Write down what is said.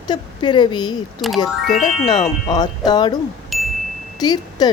பிறவி துயர் கெட நாம் ஆத்தாடும் தீர்த்த.